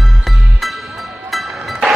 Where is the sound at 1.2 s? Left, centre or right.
Centre.